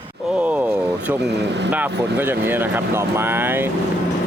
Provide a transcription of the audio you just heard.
โอ้ช่วงหน้าฝนก็อย่างนี้นะครับ หน่อไม้